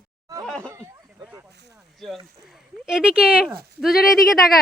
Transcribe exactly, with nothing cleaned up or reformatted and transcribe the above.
এদিকে দুজনে এদিকে তাকা।